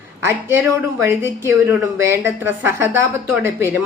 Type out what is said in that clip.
അജ്ഞരോടും വഴിതെറ്റിയവരോടും വേണ്ടത്ര സഹതാപത്തോടെ.